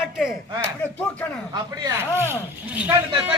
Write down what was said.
அப்படியே தூக்கணும். அப்படியா? ஆ.